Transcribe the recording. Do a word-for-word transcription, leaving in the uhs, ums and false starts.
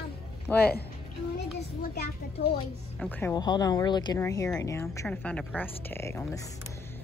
What? I want to just look at the toys. Okay, well, hold on. We're looking right here right now. I'm trying to find a price tag on this.